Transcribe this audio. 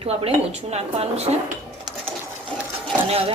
આપણે ઓછું નાખવાનું છે. અને હવે